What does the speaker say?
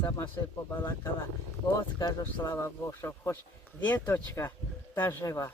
Сама собі побалакала. От, кажу, слава Богу, що хоч веточка та жива.